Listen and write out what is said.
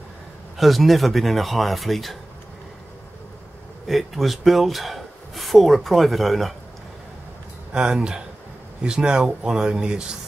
Has never been in a hire fleet. It was built for a private owner and is now on only its